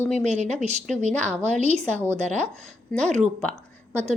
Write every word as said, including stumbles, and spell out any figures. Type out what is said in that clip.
ಭೂಮಿ ಮೇಲಿನ ವಿಷ್ಣುವಿನ ಅವಳಿ ಸಹೋದರನ ರೂಪ. ಮತ್ತು.